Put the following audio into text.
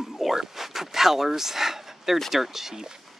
More propellers. They're dirt cheap.